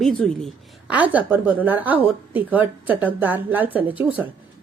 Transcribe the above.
मी जुईली. आज आपण बनवणार आहोत तिखट चटकदार लाल चण्याची उसळ.